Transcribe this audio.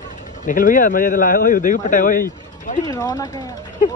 निखिल भैया मजे तो लाए हो, देखो पटाए हो यही। रौनक है।